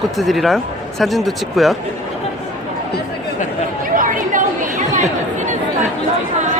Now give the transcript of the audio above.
마스코트들이랑 사진도 찍고요. You already know me. You're like,